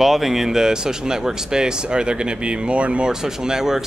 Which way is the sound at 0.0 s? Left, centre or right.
Centre.